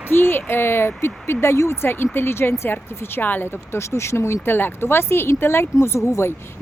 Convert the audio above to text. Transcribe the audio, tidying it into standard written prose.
Які піддаються intelligenza artificiale, тобто штучному інтелекту. У вас є інтелект мозговий.